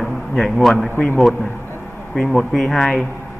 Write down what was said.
Nhảy nguồn Q1 này, Q1, Q2.